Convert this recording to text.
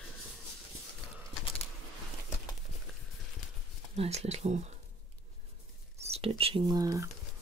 Nice little stitching there.